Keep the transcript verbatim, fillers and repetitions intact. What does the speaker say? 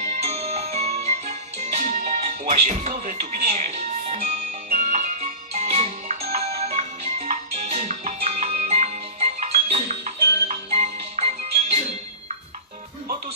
Łazienkowe tubisie. Oto.